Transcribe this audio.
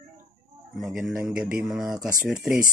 Magandang gabi mga kaswertres.